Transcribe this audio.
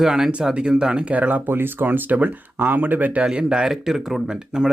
കാണാൻ സാധിക്കുന്നതാണ് Kerala Police Constable Armed Battalion Direct Recruitment. നമ്മുടെ.